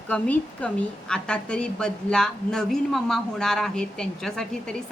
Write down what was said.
कमीत कमी आता तरी बदला. नवीन मम्मा होणार आहेत त्यांच्यासाठी तरी.